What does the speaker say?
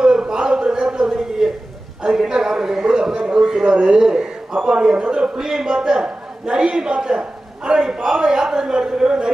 பாலை ஊத்துற நேரத்துல வந்து நிக்கிறீங்க, அதுக்கு என்ன காரணம் கேட்கும்பொழுது அப்பதான் கடவுள் சொல்றாரு, அப்பா நீ அந்த இடத்துல புலியையும் பார்த்த நரியையும் பார்த்த, ஆனா நீ பாலை யார் தெரியுமா எடுத்துக்கணும்?